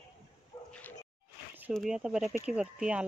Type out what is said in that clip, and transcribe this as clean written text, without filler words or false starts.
सूर्य आता बऱ्यापैकी वरती आला.